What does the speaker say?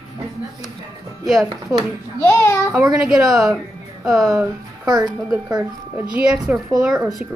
Yeah, told you. Yeah. And we're gonna get a card, a good card, a GX or full art or secret.